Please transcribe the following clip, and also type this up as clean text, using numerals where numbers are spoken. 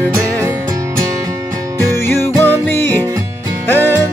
Do you want me? And